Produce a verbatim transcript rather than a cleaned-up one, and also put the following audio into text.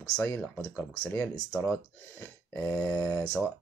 الأحماض الكربوكسيليه، الاسترات، آه سواء.